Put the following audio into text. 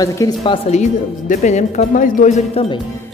Mas aquele espaço ali, dependendo, cabe mais dois ali também.